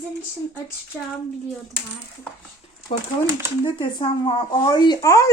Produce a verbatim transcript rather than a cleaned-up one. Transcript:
Sizin için açacağımı biliyordum arkadaşlar. Bakalım içinde desen var. Ay ay.